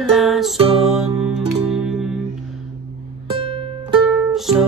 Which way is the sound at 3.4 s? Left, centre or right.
Centre.